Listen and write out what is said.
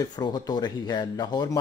फ़रोख्त हो रही है। लाहौर।